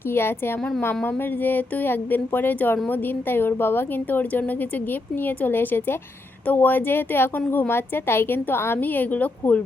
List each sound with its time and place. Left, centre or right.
0.1 s a woman's voice: left
8.8 s a woman's voice: left